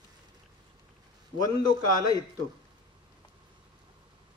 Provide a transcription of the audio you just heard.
ಒಂದು ಕಾಲ ಇತ್ತು.